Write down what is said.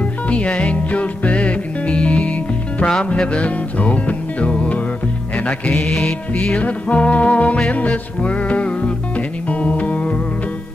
The angels beckon me from heaven's open door, and I can't feel at home in this world anymore.